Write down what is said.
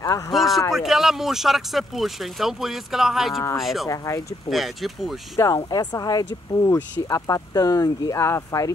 A raia. Puxo porque ela murcha a hora que você puxa. Então por isso que ela é uma raia de puxão. Essa é a raia de push. É, de push. Então, essa raia de push, a Patang, a Fire.